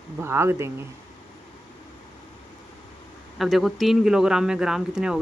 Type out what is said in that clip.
भाग देंगे। अब देखो 3 किलोग्राम में ग्राम कितने हो